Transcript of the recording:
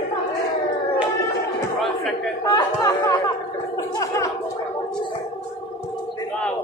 One second.